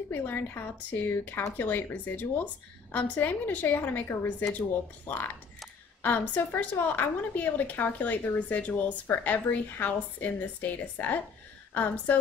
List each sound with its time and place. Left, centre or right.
0.1 s a woman's voice: left